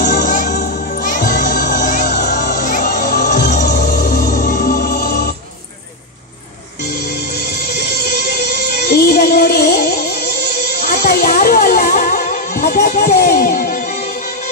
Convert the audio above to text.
ಈಗ ನೋಡಿ, ಆತ ಯಾರು ಅಲ್ಲ, ಭಗತ್ ಸಿಂಗ್.